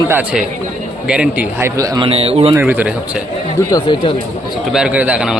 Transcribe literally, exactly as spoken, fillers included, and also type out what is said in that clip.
কোনটা আছে guarantee high মানে উড়নের ভিতরে সবচেয়ে? দুটো আছে, এটা। আচ্ছা, একটু বের করে দেখান।